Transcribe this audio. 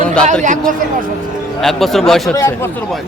দাঁতের এক বছর বয়স হচ্ছে।